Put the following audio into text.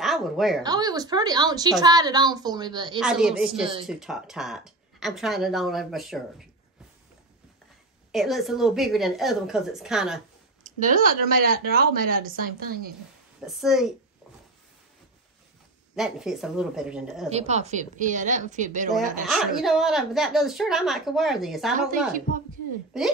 I would wear them. Oh, it was pretty on. She tried it on for me, but it's I did. It's just too tight. I'm trying it on over my shirt. It looks a little bigger than the other one because it's kind of. They look like they're made out. They're all made out of the same thing. Ain't they? But see, that fits a little better than the other one. It probably fit. Yeah, that would fit better without that shirt. You know what? Without another shirt, I might could wear this. I don't know. I think you probably could. But it